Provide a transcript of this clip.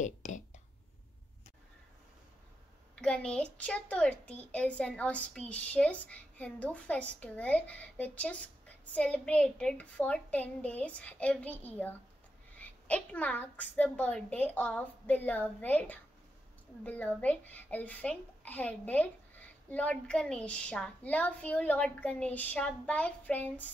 Ganesh Chaturthi is an auspicious Hindu festival which is celebrated for 10 days every year. It marks the birthday of beloved elephant-headed Lord Ganesha. Love you, Lord Ganesha. Bye, friends.